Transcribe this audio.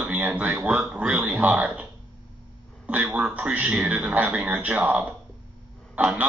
And they worked really hard. They were appreciated in having a job.